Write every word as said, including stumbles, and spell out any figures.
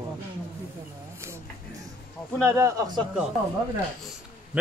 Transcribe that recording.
Bu nədir ağsaqqal?